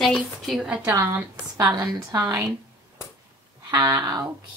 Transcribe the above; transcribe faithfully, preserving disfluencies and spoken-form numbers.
Saved you a dance, Valentine. How